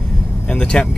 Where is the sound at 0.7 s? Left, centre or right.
Centre.